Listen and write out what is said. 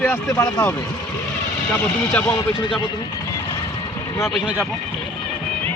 আস্তে বাড়াতে হবে। চাপো, তুমি চাপো, আমার পেছনে চাপো, তুমি আমার পেছনে চাপো।